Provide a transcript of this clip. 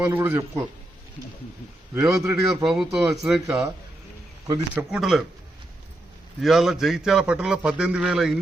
వాళ్ళు కూడా చెప్పుకోరు. రేవంత్ రెడ్డి గారు ప్రభుత్వం వచ్చినాక కొన్ని చెప్పుకుంటలేరు. ఇవాళ జగిత్యాల పట్టణంలో 18,000.